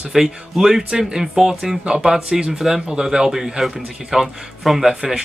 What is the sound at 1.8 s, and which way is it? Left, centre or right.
Speech, right.